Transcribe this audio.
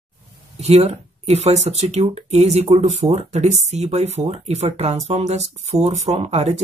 Here if I substitute a is equal to 4, that is c by 4. If I transform this 4 from RHS